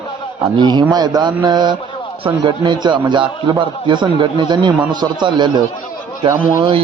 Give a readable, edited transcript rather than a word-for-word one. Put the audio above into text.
आणि हे मैदान संघटनेच्या म्हणजे अखिल भारतीय संघटनेच्या नियमानुसार चाललेलं, त्यामुळं.